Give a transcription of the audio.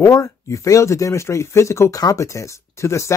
Or you failed to demonstrate physical competence to the